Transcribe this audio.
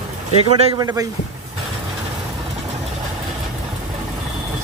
एक मिनट, एक मिनट भाई।